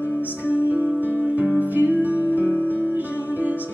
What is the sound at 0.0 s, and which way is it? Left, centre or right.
Music, right.